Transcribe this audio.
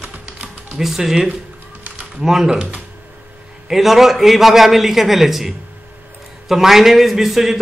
Biswajit Mondal. এই ধরো এইভাবে আমি লিখে ফেলেছি। তো my name is Biswajit.